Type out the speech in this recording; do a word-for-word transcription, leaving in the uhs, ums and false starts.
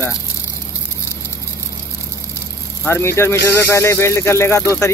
हर metre metre पे पहले weld कर लेगा दो सरिया।